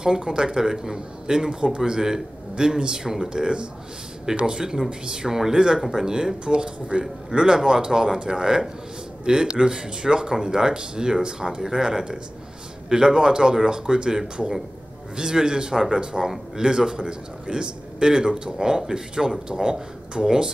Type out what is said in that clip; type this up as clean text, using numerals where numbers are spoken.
Prendre contact avec nous et nous proposer des missions de thèse, et qu'ensuite nous puissions les accompagner pour trouver le laboratoire d'intérêt et le futur candidat qui sera intégré à la thèse. Les laboratoires de leur côté pourront visualiser sur la plateforme les offres des entreprises et les doctorants, les futurs doctorants pourront se